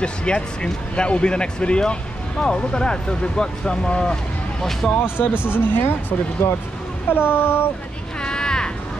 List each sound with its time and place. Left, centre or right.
0.0 s speech: centre
4.9 s speech: left
8.2 s a sound: centre